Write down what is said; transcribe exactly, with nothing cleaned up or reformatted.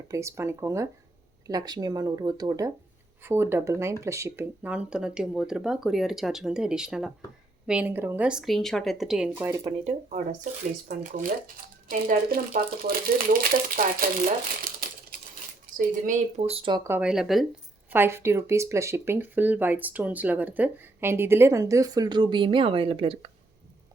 Place பண்ணிக்கோங்க. லக்ஷ்மி அம்மன் உருவத்தோட four double nine plus shipping, நானூற்றி தொண்ணூற்றி ஒம்பது ரூபா. கொரியர் சார்ஜ் வந்து அடிஷ்னலாக. வேணுங்கிறவங்க ஸ்க்ரீன்ஷாட் எடுத்துகிட்டு என்கொயரி பண்ணிவிட்டு ஆர்டர்ஸை ப்ளேஸ் பண்ணிக்கோங்க. அண்ட் அடுத்து நம்ம பார்க்க போகிறது லோட்டஸ் பேட்டர்னில். ஸோ இதுவுமே இப்போது stock available. Five fifty rupees plus shipping. Full white ஸ்டோன்ஸில் வருது. அண்ட் இதில் வந்து ஃபுல் ரூபியுமே அவைலபிள் இருக்குது.